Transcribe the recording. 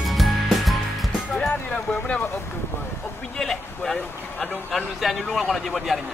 I ye a dii la boy, muŋ ne be up boy? Up bi jee le. Boy. Anduŋ saayiŋ ɲiŋ luŋo kono jee be diyaariŋ.